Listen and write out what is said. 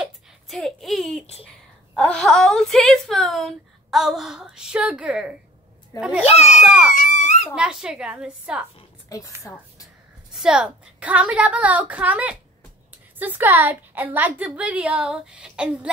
To eat a whole teaspoon of sugar. No, I mean, of salt. Not sugar, I mean salt. It's salt. So, comment down below, comment, subscribe, and like the video, and